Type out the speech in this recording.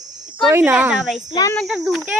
कोई ना। ले मैं तो दूं।